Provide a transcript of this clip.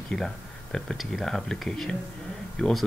That particular application. You also